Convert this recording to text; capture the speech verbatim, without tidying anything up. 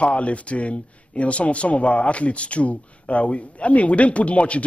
Powerlifting, you know, some of some of our athletes too. Uh, we, I mean, we didn't put much into.